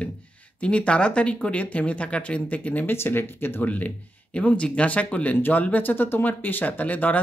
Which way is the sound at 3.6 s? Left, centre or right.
Left.